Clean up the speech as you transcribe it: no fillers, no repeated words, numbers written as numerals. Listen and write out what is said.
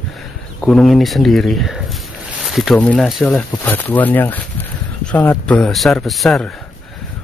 Gunung ini sendiri didominasi oleh bebatuan yang sangat besar-besar.